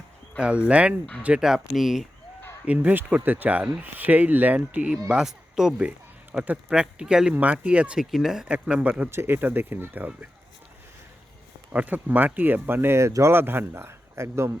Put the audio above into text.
Land যেটা আপনি invest করতে চান সেই ল্যান্ডটি বাস্তবে অর্থাৎ প্র্যাকটিক্যালি মাটি আছে কিনা, এক নাম্বার হচ্ছে এটা দেখে নিতে হবে। অর্থাৎ মাটি মানে জলাধার না, একদম।